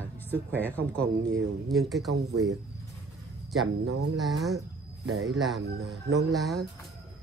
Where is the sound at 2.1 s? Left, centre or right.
Right.